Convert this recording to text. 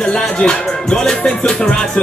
Logic. Go listen to Sriracha.